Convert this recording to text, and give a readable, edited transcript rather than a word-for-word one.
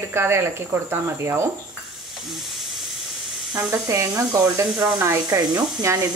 എടുക്കാതെ ഇളക്കി കൊടുത്താൽ മതിയാവും. നമ്മുടെ തേങ്ങ ഗോൾഡൻ ബ്രൗൺ ആയി കഴിഞ്ഞു. ഞാൻ.